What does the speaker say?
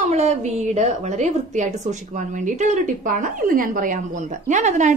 നമ്മൾ വീട് വളരെ വൃത്തിയായിട്ട് സൂക്ഷിക്കുവാൻ വേണ്ടിയിട്ടുള്ളൊരു ടിപ്പാണ് ഇന്ന് ഞാൻ പറയാൻ പോകുന്നത്. ഞാൻ അതിനായിട്ട്